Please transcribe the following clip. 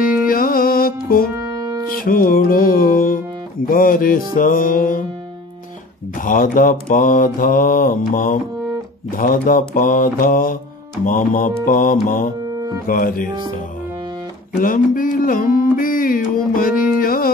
को छोड़ो गा रे सा। धाधा पाधा मा, धाधा पाधा मामा पामा गा रे सा। लंबी लंबी उमरिया।